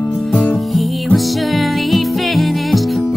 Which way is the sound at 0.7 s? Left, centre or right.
Centre.